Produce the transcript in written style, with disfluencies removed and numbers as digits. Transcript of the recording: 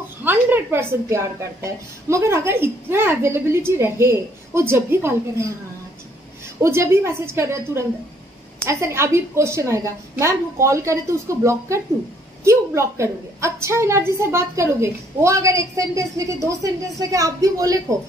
100% प्यार करता है, मगर अगर इतना अवेलेबिलिटी रहे, वो जब भी कॉल कर रहे हैं, हाँ, वो जब भी मैसेज कर रहे हैं तुरंत, ऐसा नहीं। अभी क्वेश्चन आएगा, मैम वो कॉल करे तो उसको ब्लॉक कर दूं? क्यों ब्लॉक करोगे? अच्छा एनर्जी से बात करोगे। वो अगर एक सेंटेंस लिखे, दो सेंटेंस लिखे, आप भी वो लिखो।